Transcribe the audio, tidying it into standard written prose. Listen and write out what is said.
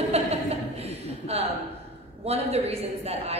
One of the reasons that I